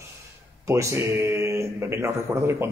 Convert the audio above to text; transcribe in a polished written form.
Pues me viene el recuerdo de cuando